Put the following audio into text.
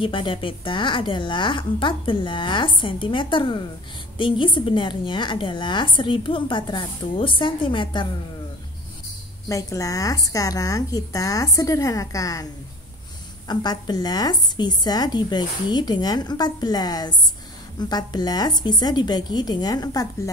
Pada peta adalah 14 cm. Tinggi sebenarnya adalah 1400 cm. Baiklah, sekarang kita sederhanakan. 14 bisa dibagi dengan 14. 14 bisa dibagi dengan 14.